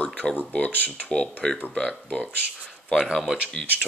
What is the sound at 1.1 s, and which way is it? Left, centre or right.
Speech, centre.